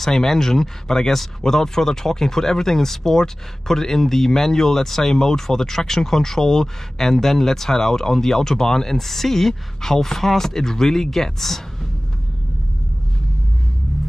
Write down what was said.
Same engine, but I guess without further talking, put everything in sport, put it in the manual, let's say, mode for the traction control, and then let's head out on the Autobahn and see how fast it really gets.